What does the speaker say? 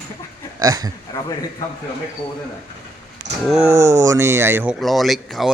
เราไม่ได้ทำเผื่อแมคโครด้วยนะ โอ้ นี่ไอ้หกล้อเล็กเขา